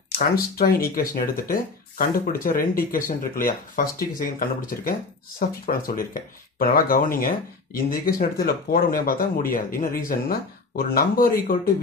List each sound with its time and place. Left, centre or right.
0.2 s speech: left